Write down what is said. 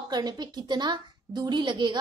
करने पे कितना दूरी लगेगा।